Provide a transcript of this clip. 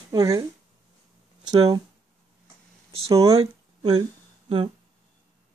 Okay. So, select, wait, no.